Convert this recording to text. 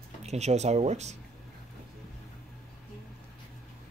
Can you show us how it works?